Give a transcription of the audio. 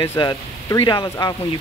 It's $3 off when you